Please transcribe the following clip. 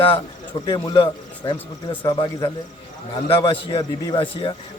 छोटे मुलं स्वयंस्फूर्तीने सहभागी झाले, बांदावासीय, बीबीवासीय.